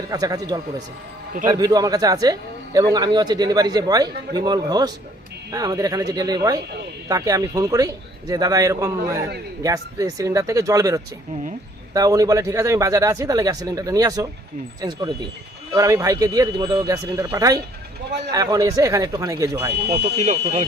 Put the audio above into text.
কাছাকাছি জল পড়েছে। তার ভিডিও আমার কাছে আছে। এবং আমি হচ্ছে ডেলিভারি যে বয় বিমল ঘোষ, হ্যাঁ, আমাদের এখানে যে ডেলিভারি বয়, তাকে আমি ফোন করি যে দাদা, এরকম গ্যাস সিলিন্ডার থেকে জল বেরোচ্ছে। তা উনি বলে, ঠিক আছে, আমি বাজারে আছি, তাহলে গ্যাস সিলিন্ডারটা নিয়ে আসো, চেঞ্জ করে দিই। এবার আমি ভাইকে দিয়ে রীতিমতো গ্যাস সিলিন্ডার পাঠাই। এখন এসে এখানে একটুখানি গেজু হয়। কত কিলো টোটাল?